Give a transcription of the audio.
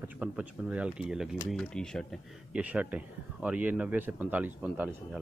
55-55 रियाल की ये लगी हुई ये टी शर्ट है, ये शर्ट है, और ये 90 से 45-45 रियाल।